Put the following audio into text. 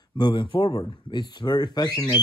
Moving forward, it's very fascinating.